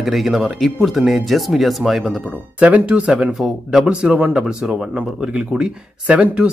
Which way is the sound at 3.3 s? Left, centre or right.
Centre.